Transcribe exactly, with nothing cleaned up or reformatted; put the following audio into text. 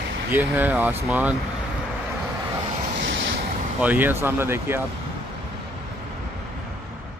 ये है आसमान और ये सामने देखिए आप।